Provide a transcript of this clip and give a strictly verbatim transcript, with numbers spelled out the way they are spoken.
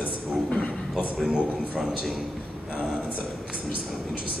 Accessible, possibly more confronting, uh, and so I guess I'm just kind of interested.